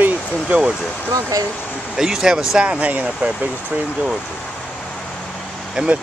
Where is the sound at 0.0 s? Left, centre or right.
Right.